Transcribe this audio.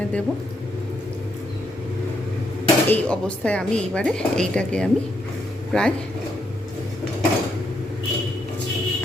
দেব। এই অবস্থায় আমি এইবারে এইটাকে আমি প্রায়